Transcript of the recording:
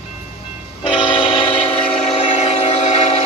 (no speech)